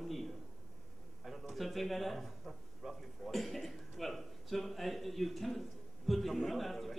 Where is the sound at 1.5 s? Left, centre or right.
Centre.